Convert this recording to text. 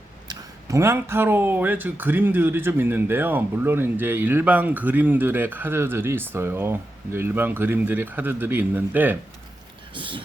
동양 타로의 지금 그림들이 좀 있는데요. 물론 이제 일반 그림들의 카드들이 있어요. 이제 일반 그림들의 카드들이 있는데.